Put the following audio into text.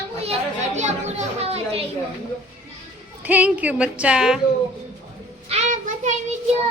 હું એક વિડીયો પૂરો થવા જઈ. Thank you બચ્ચા. આ બધા વિડીયો.